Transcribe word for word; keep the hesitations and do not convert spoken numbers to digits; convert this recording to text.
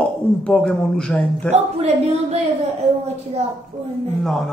Un Pokémon lucente. Oppure abbiamo sbagliato e uno ci dà un No, no.